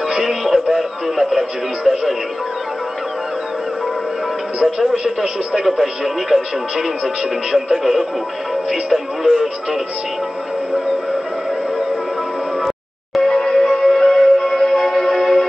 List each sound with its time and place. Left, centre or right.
0.1 s music: centre
1.9 s speech: centre
4.7 s speech: centre
7.5 s speech: centre
12.6 s music: centre